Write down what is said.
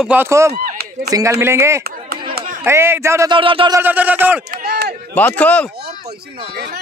बहुत खूब, सिंगल मिलेंगे। ए जाओ जाओ दौड़ दौड़ दौड़ दौड़ दौड़ दौड़, बहुत खूब।